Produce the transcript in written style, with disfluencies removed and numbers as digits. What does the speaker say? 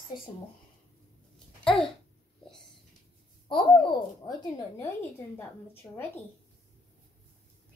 Do some more. Yes. Oh, I did not know you'd done that much already.